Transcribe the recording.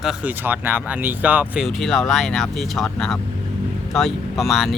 ก็คือช็อตนะครับ อันนี้ก็ฟิวส์ที่เราไล่นะครับที่ช็อตนะครับ ก็ประมาณนี้